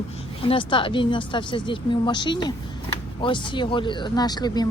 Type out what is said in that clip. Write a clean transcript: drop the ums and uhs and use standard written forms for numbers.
Він остався з дітьми в машині. Ось його наш любимий.